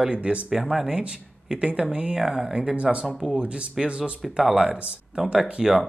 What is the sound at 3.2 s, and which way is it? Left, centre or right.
Speech, centre.